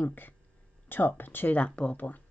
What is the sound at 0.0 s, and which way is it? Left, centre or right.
Speech, left.